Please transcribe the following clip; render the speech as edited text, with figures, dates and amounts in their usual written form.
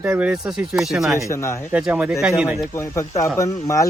त्या वेळेचं सिच्युएशन आहे. Situation आहे. त्याच्यामध्ये काही नाही. त्याच्यामध्ये कोणी फक्त आपण माल.